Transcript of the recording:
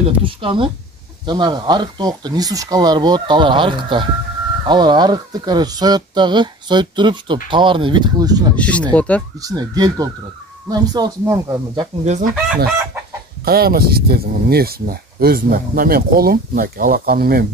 Эле тушканы жанагы арык тоокто несушкалар болот да, алар арык да. Алар арыкты, короче, соет дагы, союп туруп, чтобы товарный вид кылыш үчүн шиштип коет, э? Ичине гель толтурат. Мына, мисалы үчүн, мынаны жакын келсең, мына каягына шиштесиң, мына эмнеси, мына өзү, мына менин колум, мынакей алаканым менен.